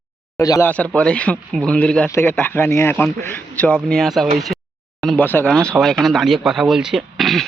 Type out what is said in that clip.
জল আসার পরে বন্ধুর কাছ থেকে টাকা নিয়ে এখন চপ নিয়ে আসা হয়েছে। বসার কারণে সবাই এখানে দাঁড়িয়ে কথা বলছে।